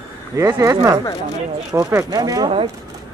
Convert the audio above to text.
Yes, yes ma'am, perfect.